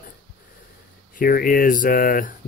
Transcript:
Here is